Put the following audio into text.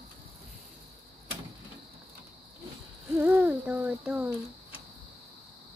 Dodom.